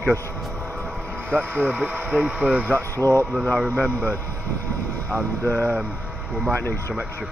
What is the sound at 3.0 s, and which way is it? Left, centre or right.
Speech, right.